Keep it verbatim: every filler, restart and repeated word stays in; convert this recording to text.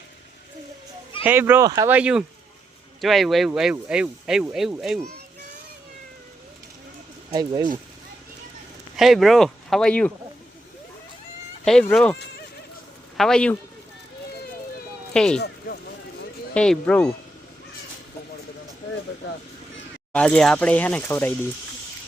Hey bro, how are you? જો આવ્યું, આવ્યું, આવ્યું, આવ્યું, આવ્યું, આવ્યું, આવ્યું, આવ્યું, આવ્યું. Hey bro, how are you? Hey bro, how are you? Hey, hey bro. આજે આપણે છે ને ખવડાવી દઈએ.